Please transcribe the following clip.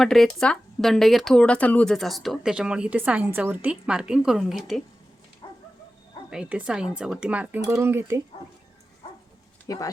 ड्रेसचा दंडगेर थोडासा लूजच असतो, त्याच्यामुळे इथे 6 इंचावरती मार्किंग करून घेते. इथे 6 इंचावरती मार्किंग करून घेते. हे पहा.